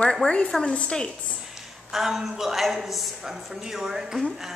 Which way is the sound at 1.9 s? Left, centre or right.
Centre.